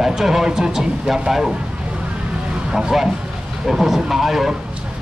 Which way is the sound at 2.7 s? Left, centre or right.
Centre.